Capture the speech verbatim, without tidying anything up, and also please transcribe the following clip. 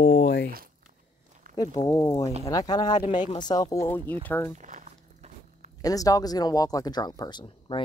Boy. Good boy. And I kinda had to make myself a little U-turn. And this dog is gonna walk like a drunk person, right?